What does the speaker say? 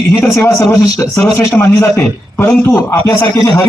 ही तर सेवा सर्वश्रेष्ठ सर्वश्रेष्ठ मानली जाते, परंतु आपल्यासारखे जे हरी